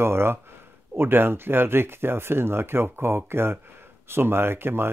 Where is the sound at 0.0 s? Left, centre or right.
Right.